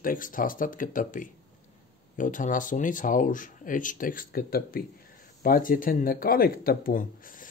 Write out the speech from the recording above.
Տեքստ հաստատ կտպի։ 70-ից 100 էջ տեքստ կտպի, բայց եթե նկար եք տպում,